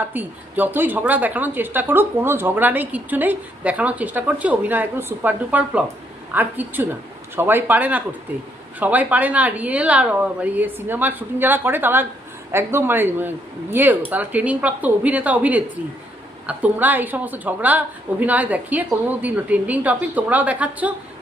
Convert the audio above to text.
হাতি যতই ঝগড়া দেখানোর চেষ্টা করুক, কোনো ঝগড়া নেই, কিচ্ছু নেই, দেখানোর চেষ্টা করছি। অভিনয় একদম super duper flop, আর কিচ্ছু না। সবাই পারে না করতে, সবাই পারে না। রিয়েল আর ইয়ে সিনেমার শুটিং যারা করে তারা একদম মানে ইয়ে, তারা ট্রেনিংপ্রাপ্ত অভিনেতা অভিনেত্রী। আর তোমরা এই সমস্ত ঝগড়া অভিনয় দেখিয়ে কোনো দিন ট্রেন্ডিং টপিক তোমরাও দেখাচ্ছ।